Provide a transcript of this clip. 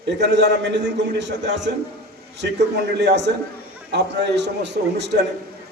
এখানে যারা ম্যানেজিং কমিটির সাথে আছেন, শিক্ষক মণ্ডলী আছেন, আপনারা এই সমস্ত অনুষ্ঠানে।